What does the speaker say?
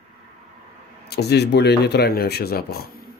Здесь более нейтральный вообще запах.